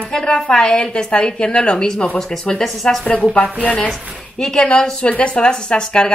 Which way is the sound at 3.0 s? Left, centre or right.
Left.